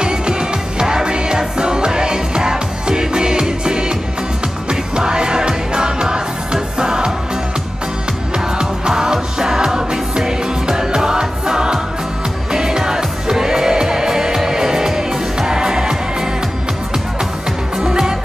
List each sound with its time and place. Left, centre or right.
0.0 s music: right
8.5 s music: right